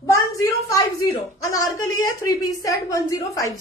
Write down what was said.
1050 Anarkali है, 3 piece set 1050।